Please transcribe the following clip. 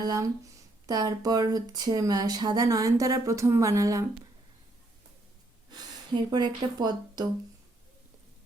তারপর হচ্ছে সাদা নয়নতারা প্রথম বানালাম, এরপর একটা পদ্ম।